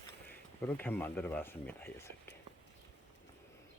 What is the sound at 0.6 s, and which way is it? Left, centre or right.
Speech, centre.